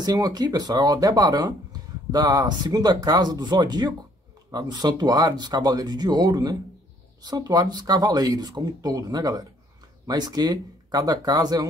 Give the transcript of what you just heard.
Desenho aqui, pessoal, é o Aldebaran, da segunda casa do Zodíaco, lá no Santuário dos Cavaleiros de Ouro, né? Santuário dos Cavaleiros, como um todo, né, galera? Mas que cada casa é